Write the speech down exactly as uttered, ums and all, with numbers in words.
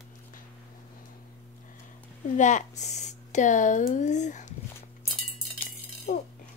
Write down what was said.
That stuffs. Oh.